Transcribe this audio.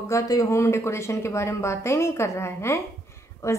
तो ये home decoration के बारे में बात ही नहीं कर रहा है, हैं?